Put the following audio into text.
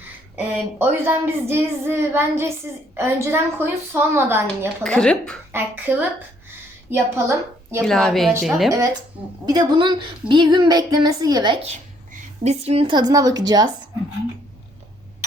O yüzden biz cevizi bence siz önceden koyun, soğumadan yapalım. Kırıp. Yani kırıp yapalım. Yapın İlave arkadaşlar. edelim. Evet. Bir de bunun bir gün beklemesi gerek. Biz şimdi tadına bakacağız.